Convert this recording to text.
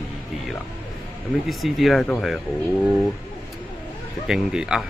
啦。咁呢啲 CD 咧都係好經典啊！